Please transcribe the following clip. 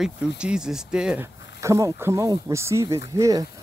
Breakthrough, Jesus there. Come on, come on, receive it here.